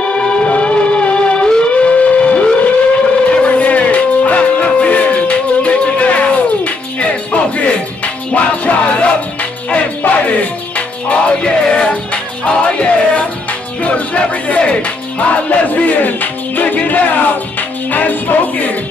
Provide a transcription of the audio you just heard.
Every day, hot lesbians making out and smoking while tied up and fighting. Oh yeah, oh yeah. 'Cause every day, hot lesbians making out and smoking.